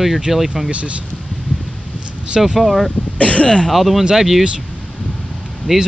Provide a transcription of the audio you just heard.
Your jelly funguses. So far, all the ones I've used, these